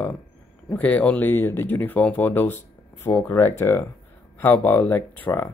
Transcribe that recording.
Okay, only the uniform for those four character. How about Electra?